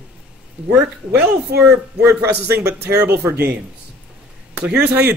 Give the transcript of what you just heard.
work well for word processing, but terrible for games. So here's how you